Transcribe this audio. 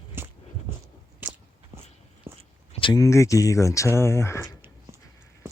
증기기관차.